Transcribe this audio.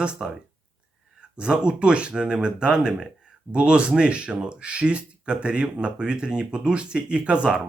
Заставі. За уточненими даними, було знищено 6 катерів на повітряній подушці і казарму.